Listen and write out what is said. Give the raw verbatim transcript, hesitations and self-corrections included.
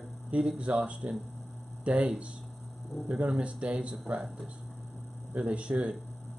Heat exhaustion, days. They're gonna miss days of practice, or they should.